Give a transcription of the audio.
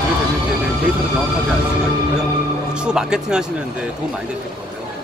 되는지에 대한 데이터도 명확하게 알 수가 있고요. 추후 마케팅 하시는데 도움 많이 되실 거예요.